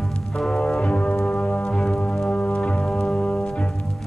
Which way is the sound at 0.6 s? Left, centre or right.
Left.